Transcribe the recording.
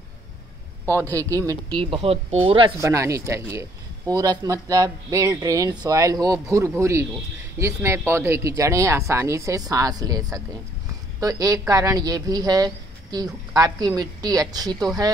पौधे की मिट्टी बहुत पोरस बनानी चाहिए। पोरस मतलब well drain soil हो, भुरभुरी हो, जिसमें पौधे की जड़ें आसानी से सांस ले सकें। तो एक कारण ये भी है कि आपकी मिट्टी अच्छी तो है।